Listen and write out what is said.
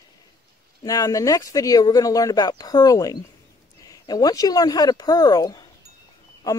Now in the next video we're going to learn about purling. And once you learn how to purl, oh